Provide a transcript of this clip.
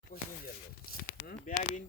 Bag.